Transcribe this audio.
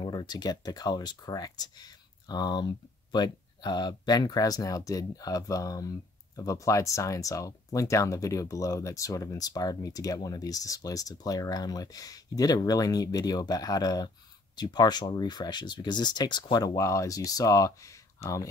Order to get the colors correct. But Ben Krasnow did of Applied Science. I'll link down the video below that sort of inspired me to get one of these displays to play around with. He did a really neat video about how to do partial refreshes, because this takes quite a while, as you saw.